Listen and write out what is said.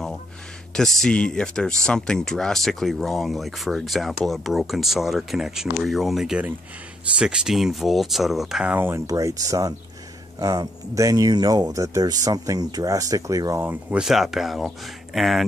To see if there's something drastically wrong, like for example a broken solder connection where you're only getting 16 volts out of a panel in bright sun. Then you know that there's something drastically wrong with that panel, and